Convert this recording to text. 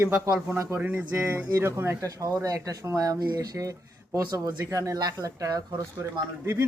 কিংবা কল্পনা করিনি যে এইরকম একটা শহরে একটা সময় আমি এসে পৌঁছাবো, যেখানে লাখ লাখ টাকা খরচ করে মানুষ বিভিন্ন।